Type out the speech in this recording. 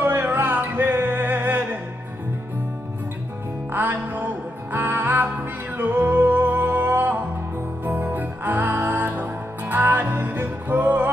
Where I'm heading. I know where I belong. And I know I didn't come.